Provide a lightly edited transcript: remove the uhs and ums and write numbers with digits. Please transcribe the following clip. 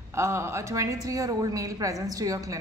A 23-year-old male presents to your clinic.